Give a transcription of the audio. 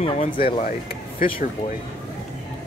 The ones they like, Fisher Boy.